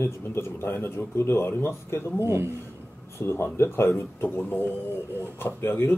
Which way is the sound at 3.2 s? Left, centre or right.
Left.